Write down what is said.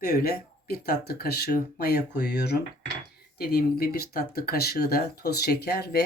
Böyle bir tatlı kaşığı maya koyuyorum. Dediğim gibi bir tatlı kaşığı da toz şeker ve